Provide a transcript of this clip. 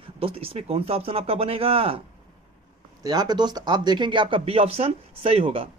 दोस्त इसमें कौन सा ऑप्शन आपका बनेगा? तो यहाँ पे दोस्त आप देखेंगे आपका बी ऑप्शन सही होगा।